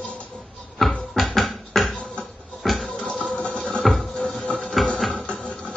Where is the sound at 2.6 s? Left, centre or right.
Centre.